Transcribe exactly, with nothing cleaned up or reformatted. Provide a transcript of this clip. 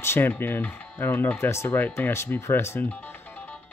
Champion. I don't know if that's the right thing I should be pressing.